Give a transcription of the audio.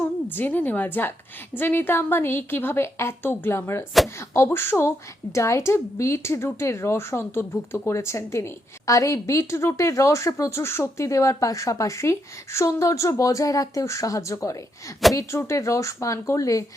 জেনে নেওয়া যাক যে নীতা আম্বানি কিভাবে এত গ্ল্যামারাস। অবশ্য ডায়েটে বিট রুটের রস অন্তর্ভুক্ত করেছেন তিনি। আর এই বিট রুটের রস প্রচুর শক্তি দেওয়ার পাশাপাশি সৌন্দর্য বজায় রাখতেও সাহায্য করে। বিটরুটের রস পান করলে